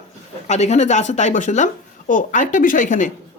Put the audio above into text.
আর এখানে যা আছে তাই বসালাম। ও, আরেকটা বিষয় এখানে।